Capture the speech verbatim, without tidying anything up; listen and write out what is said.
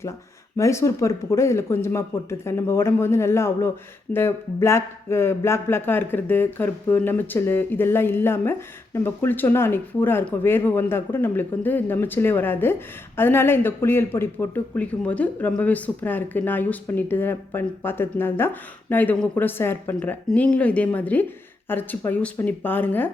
மைசூர் பருப்பு கூட இதில் கொஞ்சமாக போட்டிருக்கேன். நம்ம உடம்பு வந்து நல்லா அவ்வளோ இந்த பிளாக் பிளாக் பிளாக்காக இருக்கிறது, கருப்பு நமைச்சல் இதெல்லாம் இல்லாமல் நம்ம குளித்தோன்னா அன்றைக்கி பூரா இருக்கும். வேர்வை வந்தால் கூட நம்மளுக்கு வந்து நமைச்சலே வராது. அதனால் இந்த குளியல் பொடி போட்டு குளிக்கும்போது ரொம்பவே சூப்பராக இருக்குது. நான் யூஸ் பண்ணிட்டு பண் பார்த்ததுனால தான் நான் இதை உங்கள் கூட ஷேர் பண்ணுறேன். நீங்களும் இதே மாதிரி அரைச்சி ப யூஸ் பண்ணி பாருங்கள்.